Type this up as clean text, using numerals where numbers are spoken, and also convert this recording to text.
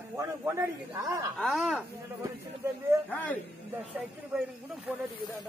உனக்கு பொண்டாடிக்குதா? சின்ன தம்பி, இந்த சைக்கிள் பையனுக்கு கூட பொண்டாட்டிக்குதா?